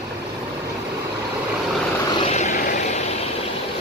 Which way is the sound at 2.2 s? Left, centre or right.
Left.